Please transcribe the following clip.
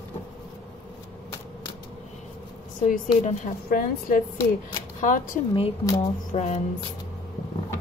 So you say you don't have friends. Let's see how to make more friends.